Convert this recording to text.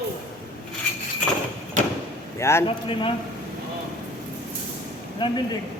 Yan. Lot lima. Ilang building?